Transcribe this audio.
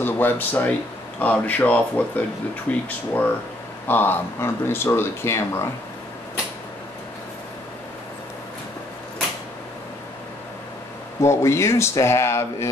The website to show off what the tweaks were. I'm going to bring this over to the camera. What we used to have